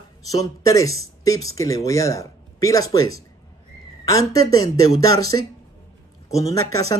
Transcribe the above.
Son tres tips que le voy a dar. Pilas pues. Antes de endeudarse con una casa.